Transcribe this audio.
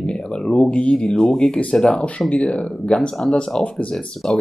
Aber Logie, die Logik ist ja da auch schon wieder ganz anders aufgesetzt.